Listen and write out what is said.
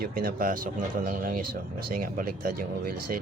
Yung pinapasok na to ng langis, oh, kasi nga baliktad yung oil seal.